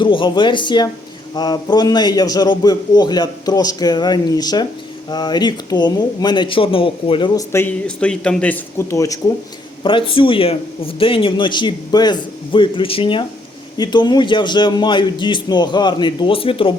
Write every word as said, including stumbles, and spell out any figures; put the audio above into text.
Друга версія. А, Про неї я вже робив огляд трошки раніше, а, рік тому. У мене чорного кольору, стоїть, стоїть там десь в куточку. Працює вдень і вночі без виключення. І тому я вже маю дійсно гарний досвід роботи.